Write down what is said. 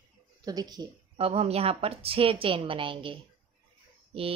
तो देखिए अब हम यहाँ पर 6 चेन बनाएंगे।